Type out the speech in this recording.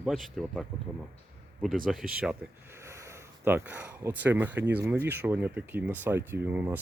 Бачите, отак от воно буде захищати. Так, оце механізм навішування такий на сайті він у нас.